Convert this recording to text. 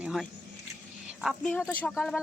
হয়। আপনি হয়তো সকালবেলা।